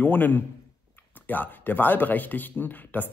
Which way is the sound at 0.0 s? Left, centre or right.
Left.